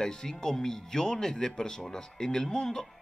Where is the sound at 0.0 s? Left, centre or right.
Centre.